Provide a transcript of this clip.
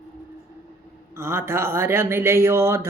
ആധാരനിലയോ.